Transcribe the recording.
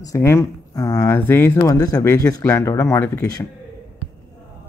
Same ஜெய்ஸும் வந்து sebaceous கிளாண்டோட modification.